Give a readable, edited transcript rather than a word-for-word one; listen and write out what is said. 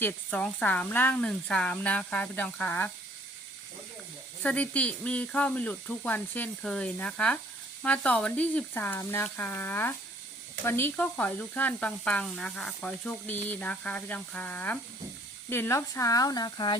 723 ล่าง 13 นะคะพี่น้องคะ สถิติมีเข้ามีหลุดทุกวันเช่นเคยนะคะ มาต่อวันที่ 13 นะคะ วันนี้ก็ขอให้ทุกท่านปังๆนะคะ ขอให้โชคดีนะคะพี่น้องคะ เด่นรอบเช้านะคะ